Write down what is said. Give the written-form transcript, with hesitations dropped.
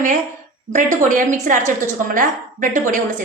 Bread பொடியை மிக்சியில் அரைச்சி எடுத்து வச்சுக்கோங்கள, பிரெட்டு பொடியை உள்ள.